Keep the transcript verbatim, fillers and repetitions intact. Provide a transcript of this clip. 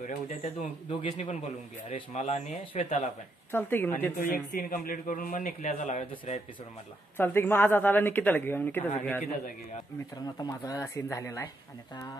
उद्या त्या दो- दोघींनी पण बोलवून घ्या, रेशमाला आणि श्वेताला पण. चालतंय की मग. आणि तो एक सीन कम्प्लीट करून मग निकल्याचा लावूया दुसऱ्या एपिसोड मधला. चालतंय की मग. आज आता आला निकिताला घेऊया, निकिताला घेऊया. हा, निकिताचा घेऊया. मित्रांनो, आता माझा सीन झालेला आहे आणि आता.